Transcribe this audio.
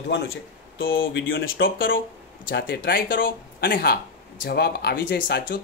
શોધવાનું છે. તો વિડીયોને સ્ટોપ કરો, જાતે ટ્રાય કરો અને હા, જવાબ આવી જાય સાચો.